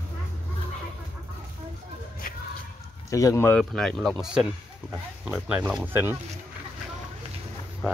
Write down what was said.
ចឹងយើងមើលផ្នែកម្លុកម៉ាស៊ីនបាទមើលផ្នែកម្លុកម៉ាស៊ីន។